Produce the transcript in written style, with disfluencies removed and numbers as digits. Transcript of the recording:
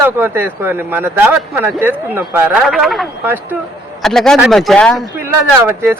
కొంత వేసుకొని మన దావత్ మనం చేసుకుందాం పారా ఫస్ట్. అట్లా కాదు మచ్చా. పిల్ల దావత్.